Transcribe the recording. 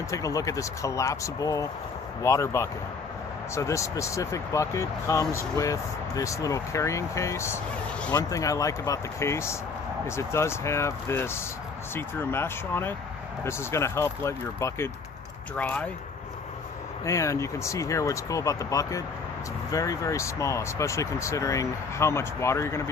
I'm taking a look at this collapsible water bucket. So this specific bucket comes with this little carrying case. One thing I like about the case is it does have this see-through mesh on it. This is going to help let your bucket dry. And you can see here what's cool about the bucket. It's very, very small, especially considering how much water you're going to be